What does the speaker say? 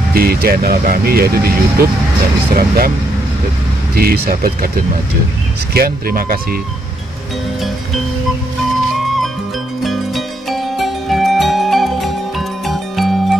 Di channel kami, yaitu di YouTube dan Instagram di Sahabat Garden Madiun. Sekian, terima kasih.